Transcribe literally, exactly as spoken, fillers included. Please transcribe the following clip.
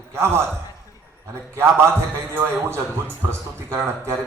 ક્યા બાત હૈ અને ક્યા બાત હૈ કહી દેવાય એવું જ અદ્ભુત પ્રસ્તુતિકરણ અત્યારે.